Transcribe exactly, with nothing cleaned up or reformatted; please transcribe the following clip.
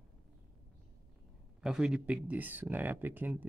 I've already picked this, so now we are picking this.